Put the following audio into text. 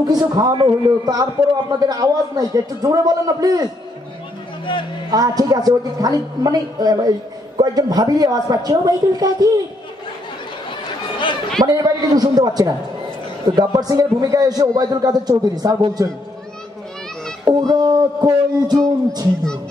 কিছু খাওয়ানো হইলো, তারপরও আপনাদের আওয়াজ নাই, একটু জোরে বলেন না প্লিজ। ঠিক আছে, ওই খালি মানে কয়েকজন ভাবিরই আওয়াজ পাচ্ছে, ওবায়দুল কাদের, মানে এর বাইরে কিছু শুনতে পাচ্ছি না। তো গাব্বার সিং এর ভূমিকায় এসে ওবায়দুল কাদের চৌধুরী স্যার বলছেন, ওরা কয়জন ছিল?